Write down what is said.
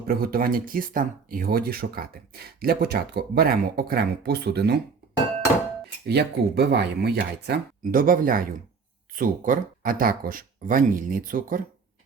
Приготування тіста й годі шукати. Для початку беремо окрему посудину, в яку вбиваємо яйця, додаю цукор, а також ванільний цукор.